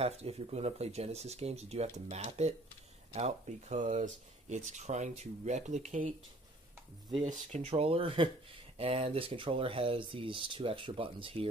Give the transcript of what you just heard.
If you're going to play Genesis games, you do have to map it out because it's trying to replicate this controller, and this controller has these two extra buttons here.